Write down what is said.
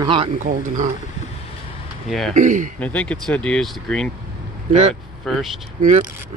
Hot and cold and hot. Yeah. And I think it said to use the green pad first. Yep.